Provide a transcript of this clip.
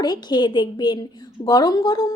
খেয়ে দেখবেন। গরম গরম।